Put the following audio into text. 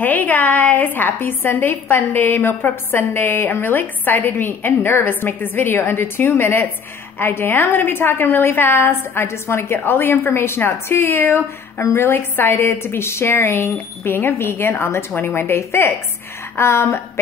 Hey guys, happy Sunday Funday, Meal Prep Sunday. I'm really excited and nervous to make this video under 2 minutes. I am gonna be talking really fast. I just wanna get all the information out to you. I'm really excited to be sharing being a vegan on the 21 Day Fix.